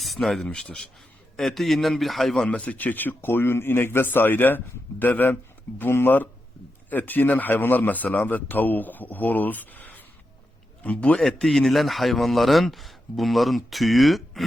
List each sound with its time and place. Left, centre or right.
0.0 s speech: centre
0.4 s a man's voice: centre
1.4 s speech: centre
2.5 s a man's voice: left
11.4 s speech: centre